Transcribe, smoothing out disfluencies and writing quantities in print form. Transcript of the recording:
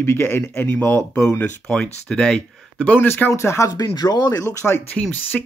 Be getting any more bonus points today. The bonus counter has been drawn. It looks like Team